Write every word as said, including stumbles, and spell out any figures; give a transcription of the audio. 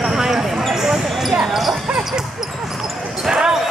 Behind him. Yeah.